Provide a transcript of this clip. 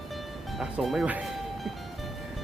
อ่ะส่งไม่ไหว